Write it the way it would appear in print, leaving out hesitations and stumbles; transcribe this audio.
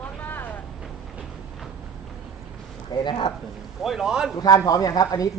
โอเคนะครับ โอ้ยร้อน ทุกท่านพร้อมยังครับ อันนี้